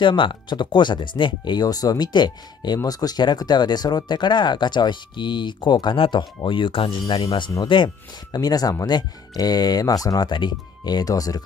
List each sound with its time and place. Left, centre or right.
0.0 s speech: left
8.4 s speech: left
10.3 s speech: left